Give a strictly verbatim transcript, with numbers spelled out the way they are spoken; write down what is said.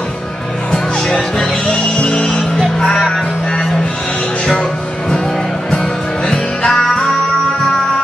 Just believe the path that we chose. And I.